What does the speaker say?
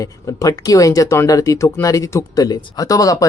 पण फटकी यांच्या तोंडावर ती थुकणारी ती थुकतलेच. हतो बघा.